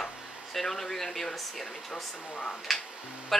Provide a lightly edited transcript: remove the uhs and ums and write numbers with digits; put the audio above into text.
So I don't know if you're going to be able to see it. Let me throw some more on there. But